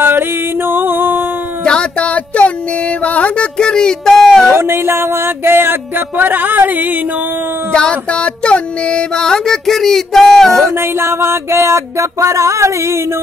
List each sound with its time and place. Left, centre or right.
0.7 s music: right
1.6 s a sound: centre
3.0 s speech: left
4.6 s music: right
7.7 s music: centre
10.6 s music: right